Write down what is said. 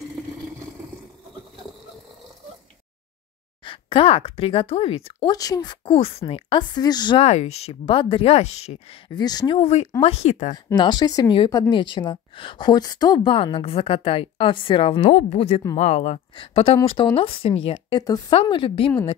Как приготовить очень вкусный, освежающий, бодрящий вишневый мохито? Нашей семьей подмечено. Хоть 100 банок закатай, а все равно будет мало. Потому что у нас в семье это самый любимый напиток.